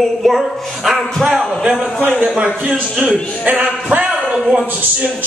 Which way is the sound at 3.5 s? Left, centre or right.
Right.